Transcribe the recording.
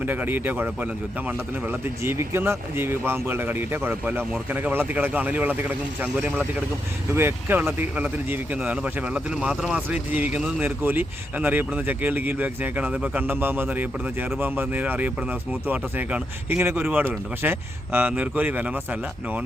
കടി കിട്ടിയാൽ കുഴപ്പമില്ല. ശുദ്ധ മണ്ടത്തിന് വെള്ളത്തിൽ ജീവിക്കുന്ന പാമ്പുകളുടെ കടി കിട്ടിയാൽ കുഴപ്പമില്ല. മൂർഖനൊക്കെ വെള്ളത്തിൽ കിടക്കും, അണലി വെള്ളത്തിൽ കിടക്കും, ശങ്കൂര്യം വെള്ളത്തിൽ കിടക്കും, ഇവയൊക്കെ വെള്ളത്തിൽ ജീവിക്കുന്നതാണ്. പക്ഷേ വെള്ളത്തിൽ മാത്രം ആശ്രയിച്ച് ജീവിക്കുന്നത് നീർക്കോലി എന്നറിയപ്പെടുന്ന ചെക്കേൾഡ് കീൽ ബാക്ക് സ്നേക്കാണ്. അതേപോലെ കണ്ടം പാമ്പ് എന്നറിയപ്പെടുന്ന ചെറുപാമ്പ് എന്നറിയപ്പെടുന്ന സ്മൂത്ത് വാട്ടർ സ്നേക്കാണ്. ഇങ്ങനെയൊക്കെ ഒരുപാട് പേരുണ്ട്. പക്ഷേ നീർക്കോലി വെനമസ് അല്ല, നോൺ.